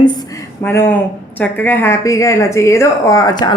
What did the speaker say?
మనం చక్కగా హ్యాపీగా ఇలా ఏదో చాలా.